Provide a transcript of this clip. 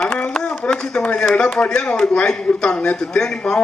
அதனாலதான் புரட்சி தமிழர் எடப்பாடியார் அவருக்கு வாய்ப்பு கொடுத்தாங்க. நேற்று தேனி.